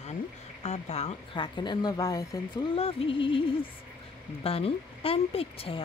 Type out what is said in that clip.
About Kraken and Leviathan's lovies, Bunny and Bigtail.